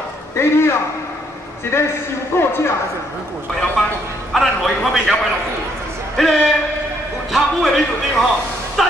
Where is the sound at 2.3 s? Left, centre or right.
Left.